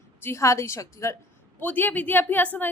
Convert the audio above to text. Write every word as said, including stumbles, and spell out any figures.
ജിഹാദി ശക്തികൾ. പുതിയ വിദ്യാഭ്യാസ.